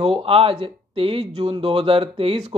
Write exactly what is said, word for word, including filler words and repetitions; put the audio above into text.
हो आज तेईस जून दो हज़ार तेईस को।